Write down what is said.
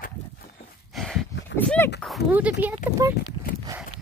Isn't it cool to be at the park?